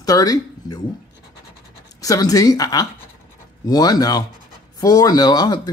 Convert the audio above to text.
30? No. 17? Uh-uh. 1? No. 4? No. I don't think.